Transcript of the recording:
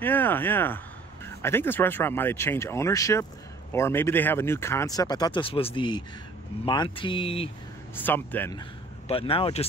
Yeah. I think this restaurant might have changed ownership, or maybe they have a new concept. I thought this was the Monty something, but now it just